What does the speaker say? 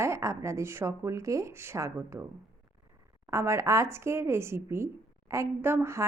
আপনাদের সকলকে স্বাগত। আমার আজকের রেসিপি একদম।